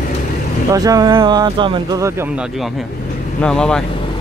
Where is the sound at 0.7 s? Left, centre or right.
Centre.